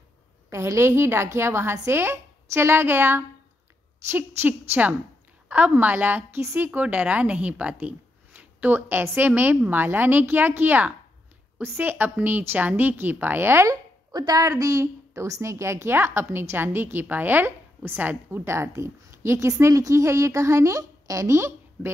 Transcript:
पहले ही डाकिया वहाँ से चला गया। छिक छिक छम, अब माला किसी को डरा नहीं पाती। तो ऐसे में माला ने क्या किया? उसे अपनी चांदी की पायल उतार दी। तो उसने क्या किया? अपनी चांदी की पायल उतार दी। ये किसने लिखी है ये कहानी? एनी।